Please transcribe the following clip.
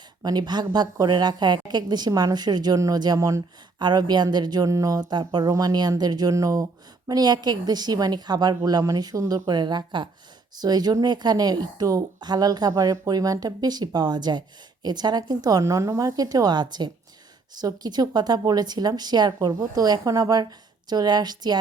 মানে ভাগ ভাগ করে রাখা এক এক দেশি মানুষের জন্য, যেমন আরবিয়ানদের জন্য, তারপর রোমানিয়ানদের জন্য, মানে এক এক দেশি মানে খাবারগুলো মানে সুন্দর করে রাখা। সো এই জন্য এখানে একটু হালাল খাবারের পরিমাণটা বেশি পাওয়া যায়। এছাড়া কিন্তু অন্য অন্য মার্কেটেও আছে। সো কিছু কথা বলেছিলাম শেয়ার করব, তো এখন আবার চলে আসছি।